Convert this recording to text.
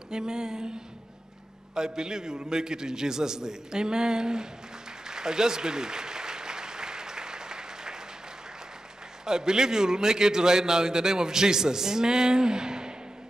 Amen. I believe you will make it in Jesus' name. Amen. I just believe. I believe you will make it right now in the name of Jesus. Amen.